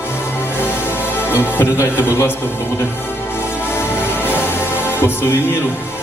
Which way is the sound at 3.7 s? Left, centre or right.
Left.